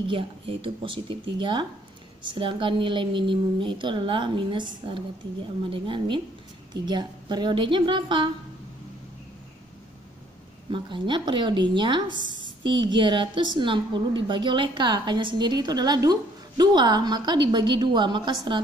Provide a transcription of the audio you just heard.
3, yaitu positif 3. Sedangkan nilai minimumnya itu adalah minus harga 3 sama dengan min 3. Periodenya berapa? Makanya periodenya 360 dibagi oleh K. K-nya sendiri itu adalah 2, maka dibagi 2, maka